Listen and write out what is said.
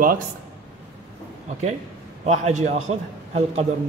Wax، okay، راح اجي اخذ هالقدر من.